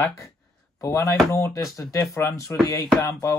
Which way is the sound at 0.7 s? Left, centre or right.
Left.